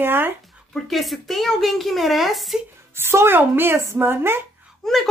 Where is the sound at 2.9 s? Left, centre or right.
Right.